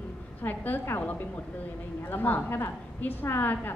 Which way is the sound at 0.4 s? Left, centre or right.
Left.